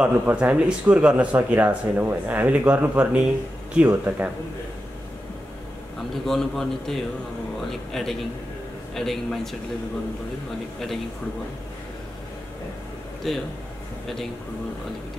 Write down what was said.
गर्नुपर्छ? हामीले स्कोर गर्न सकिरहेको छैनौँ होइन, हामीले गर्नुपर्ने के हो त काम? हामीले गर्नुपर्ने त्यही हो, अब अलिक एट्याकिङ माइन्डसेटले गर्नु पऱ्यो, अलिक एट्याकिङ फुटबल, त्यही हो, एट्याकिङ फुटबल अलिकति।